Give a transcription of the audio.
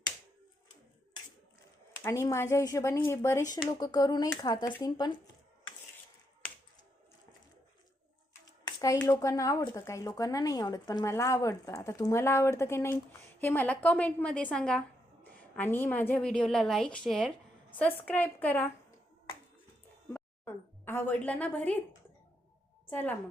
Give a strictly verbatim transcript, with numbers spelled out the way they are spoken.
आणि माझ्या हिशोबाने हे बरेचसे लोक करूनही खात असतील, पण काही लोकांना आवडतं, काही लोकांना नाही आवडत, पण मला आवडतं. आता तुम्हाला आवडतं की नाही हे मला कमेंटमध्ये सांगा आणि माझ्या व्हिडिओला like, share, subscribe करा. आवडलं ना भरीत? चला मग.